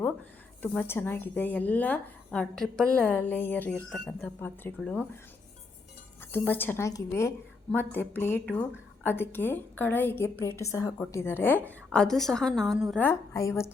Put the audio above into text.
ತುಂಬ ಚೆನ್ನಾಗಿದೆ. ಎಲ್ಲ ಟ್ರಿಪಲ್ ಲೇಯರ್ ಇರ್ತಕ್ಕಂಥ ಪಾತ್ರೆಗಳು ತುಂಬ ಚೆನ್ನಾಗಿವೆ. ಮತ್ತು ಪ್ಲೇಟು, ಅದಕ್ಕೆ ಕಡಾಯಿಗೆ ಪ್ಲೇಟು ಸಹ ಕೊಟ್ಟಿದ್ದಾರೆ. ಅದು ಸಹ 450.